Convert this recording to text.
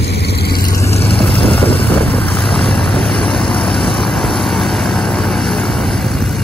(no speech)